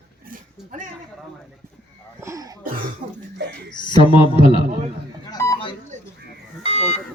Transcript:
ಸಮಬಲ.